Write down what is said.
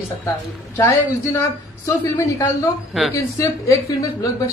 सकता है। चाहे उस दिन आप 100 फिल्में निकाल दो, लेकिन सिर्फ एक फिल्म ब्लॉकबस्टर।